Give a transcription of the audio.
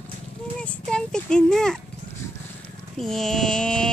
Yan na si Trumpet din na. Yeah.